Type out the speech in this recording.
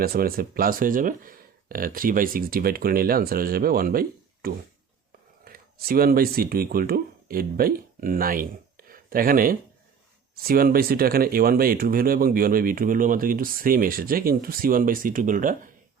মাইনাসে মাইনাসে প্লাস হয়ে যাবে। 3/6 ডিভাইড করে নিলে আনসার হয়ে যাবে 1/2। C1 by C2 equal to 8/9। তো এখানে C1 by C2, এখানে A one by A tour value এবং B one by B tour value আমাদের কিন্তু সেম এসেছে, কিন্তু C one by C two ভ্যালুটা।